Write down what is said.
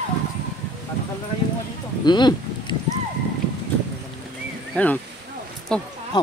Tagal na kayo nga dito. Ano? Oh.